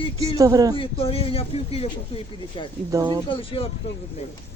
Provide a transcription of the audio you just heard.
Кіло 100 гривень. коштує 100 гривень, а пів кіля коштує 50. Добре. Жінка лишила, пішов зубний.